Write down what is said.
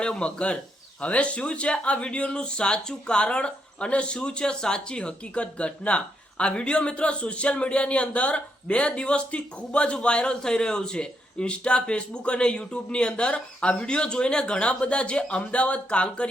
મગર. હવે શું છે આ વિડીયોનું સાચું કારણ અને શું છે સાચી હકીકત ઘટના? આ વિડીયો મિત્રો, સોશિયલ મીડિયાની અંદર 2 દિવસથી ખૂબ જ વાયરલ થઈ રહ્યો છે. ઇન્સ્ટા, ફેસબુક અને યુટ્યુબની અંદર આ વિડીયો જોઈને ઘણા બધા જે અમદાવાદ કાંકરિયા.